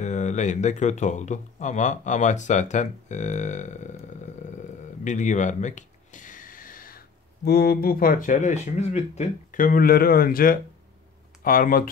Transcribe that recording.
Lehim de kötü oldu. Ama amaç zaten bilgi vermek. Bu parçayla işimiz bitti. Kömürleri önce armatür.